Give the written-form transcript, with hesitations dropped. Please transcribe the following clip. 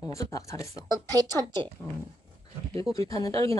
수탉 잘했어. 배터지. 그리고 불타는 떨기나무.